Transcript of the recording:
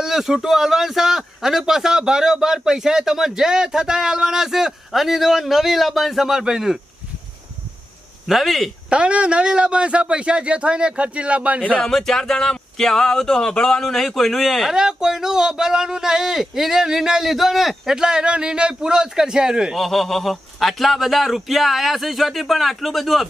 છૂટું હાલવાનું છે અને પાછા બારો બાર પૈસા તમને જે થતા હાલવાના છે અને નવી લાવવાની છે મારા ભાઈને. નવી? તાણે નવી લાવવાની છે, પૈસા જે થાય ને ખર્ચી લાવવાની છે. એટલે અમે ચાર જણા કહેવા આવું તો હોભળવાનું નહીં કોઈનું એ. અરે કોઈનું હોભળવાનું નહીં, એને નિર્ણય લીધો ને એટલે એનો નિર્ણય પૂરો જ કરશે. ઓહો હો હો, આટલા બધા રૂપિયા આયા છે શોથી પણ આટલું બધું.